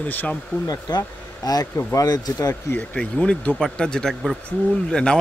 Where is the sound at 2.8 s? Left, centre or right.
Centre.